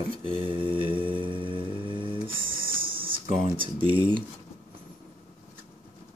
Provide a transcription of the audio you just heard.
Is going to be.